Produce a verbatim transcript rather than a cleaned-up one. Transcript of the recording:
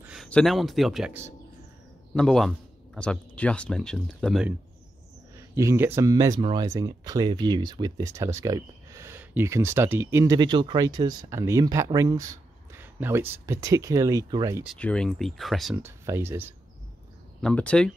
So now onto the objects. Number one, as I've just mentioned, the moon. You can get some mesmerizing clear views with this telescope. You can study individual craters and the impact rings. Now it's particularly great during the crescent phases. Number two,